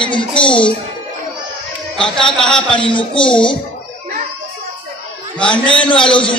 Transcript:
Mkuu kataka hapa ni nukuu maneno.